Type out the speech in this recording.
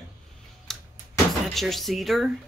Is that your cedar?